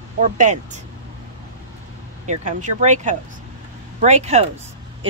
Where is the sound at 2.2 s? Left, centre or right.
Right.